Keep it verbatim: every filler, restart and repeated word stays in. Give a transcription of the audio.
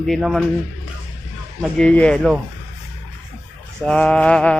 Hindi naman nagyeyelo. Sa.